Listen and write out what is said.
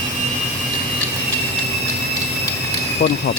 พ่นขอบ